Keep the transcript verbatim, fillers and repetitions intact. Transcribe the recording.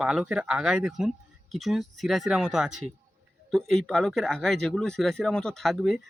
পালকের আগায় দেখুন কিছু শিরা শিরা মতো আছে। তো এই পালকের আগায় যেগুলো শিরা শিরা মতো থাকবে।